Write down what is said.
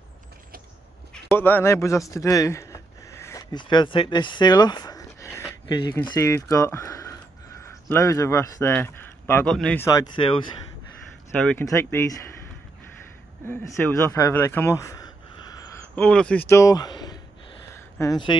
What that enables us to do is to be able to take this seal off, because you can see we've got loads of rust there, but I've got new side seals, so we can take these seals off however they come off, all off this door, and see.